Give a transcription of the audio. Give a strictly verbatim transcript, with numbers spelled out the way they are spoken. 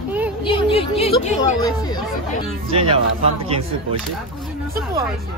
スープは美味しいよ。ジェニャは pumpkin soup 美味しい？スープは美味しい。